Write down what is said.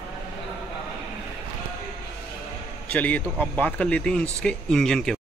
चलिए तो अब बात कर लेते हैं इसके इंजन के।